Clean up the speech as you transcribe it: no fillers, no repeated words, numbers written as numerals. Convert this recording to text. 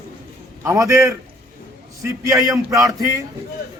আমাদের সিপিআইএম প্রার্থী।